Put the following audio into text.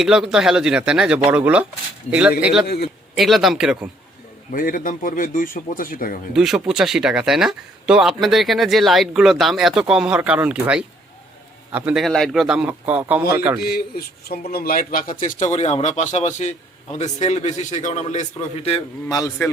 এগুলো তো হ্যালোজিনের, তাই না? যে বড়গুলো, এগুলোর দাম কিরকম? ভাই, এটার দাম পড়বে 285 টাকা ভাই। 285 টাকা, তাই না? তো আপনাদের এখানে যে লাইটগুলোর দাম এত কম হওয়ার কারণ কি ভাই? আপনাদের এখানে লাইটগুলোর দাম কম হওয়ার কারণ? কোয়ালিটি সম্পূর্ণ লাইট রাখার চেষ্টা করি আমরা, পাশাপাশি আমাদের সেল বেশি, সেই কারণে আমরা লেস প্রফিটে মাল সেল।